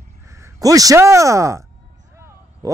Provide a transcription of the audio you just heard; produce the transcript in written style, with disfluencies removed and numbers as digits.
Good shot!